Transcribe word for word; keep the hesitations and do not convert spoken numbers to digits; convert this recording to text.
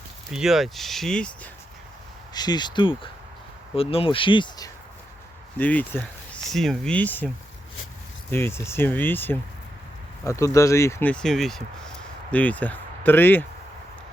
П'ять, шість. Шість штук. В одному шість. Дивіться, сім, вісім. Дивіться, сім, вісім. А тут навіть їх не сім, вісім. Дивіться, три.